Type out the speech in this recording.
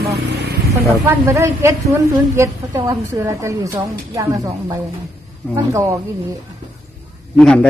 บ่ เพิ่นก็ฟันไปได้ 7007 เพราะจังว่าผมซื้อลอตเตอรี่สองอย่างละสองใบนะ มันก็ออกอีหลี มันหันได